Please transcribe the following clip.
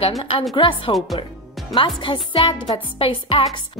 and Grasshopper. Musk has said that SpaceX